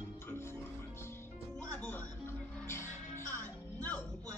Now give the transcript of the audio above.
Performance. Why, boy, I know what.